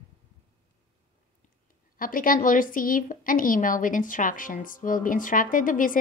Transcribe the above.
Applicant will receive an email with instructions. Will be instructed to visit